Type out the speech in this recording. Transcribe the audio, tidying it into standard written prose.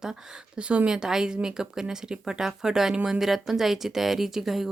तर सो मी आता eyes makeup करण्यासाठी फटाफट आणि मंदिरात पण जायची तयारीची घाई.